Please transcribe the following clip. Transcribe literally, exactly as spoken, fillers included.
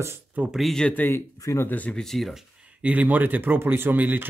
To priđete i fino dezinficiraš. Ili morete propolisom ili.